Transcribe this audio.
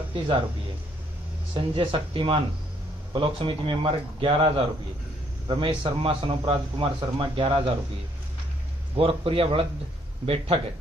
30,000 रुपये। संजय शक्तिमान ब्लॉक समिति मेंबर 11,000 रुपये। रमेश शर्मा सनोप राजकुमार शर्मा 11,000 रुपये। गोरखपुरिया बड़द बैठक।